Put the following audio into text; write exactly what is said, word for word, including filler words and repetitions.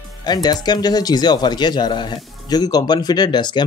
And dash cam जैसे चीज़ें offer किया जा रहा है, जो कि company fitted dash cam.